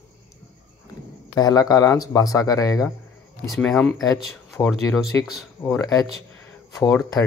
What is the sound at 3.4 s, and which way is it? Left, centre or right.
Speech, centre.